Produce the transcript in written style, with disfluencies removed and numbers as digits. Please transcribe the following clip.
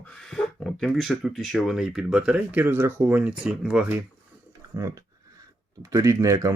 От, тим більше тут іще вони і під батарейки розраховані, ці ваги. От. Тобто рідна, яка.